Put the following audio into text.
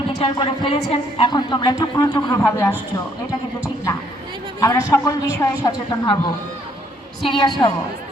বিচার করে ফেলেছেন, এখন তোমরা টুকরো টুকরো ভাবে আসছো, এটা কিন্তু ঠিক না। আমরা সকল বিষয়ে সচেতন হব, সিরিয়াস হব।